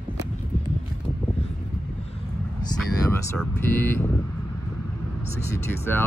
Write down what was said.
See the MSRP, 62,000.